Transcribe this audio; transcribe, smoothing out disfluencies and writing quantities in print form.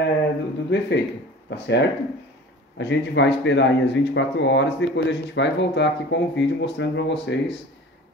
Do efeito, tá certo? A gente vai esperar aí as 24 horas, depois a gente vai voltar aqui com o vídeo mostrando para vocês.